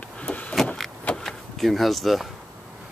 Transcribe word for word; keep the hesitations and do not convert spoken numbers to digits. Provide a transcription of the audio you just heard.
Again, has the